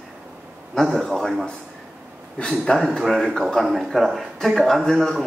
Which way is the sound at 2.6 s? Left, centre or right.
Centre.